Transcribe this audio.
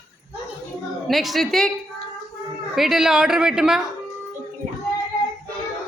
Next Hrithik, వీటిల్లో order పెట్టుమా.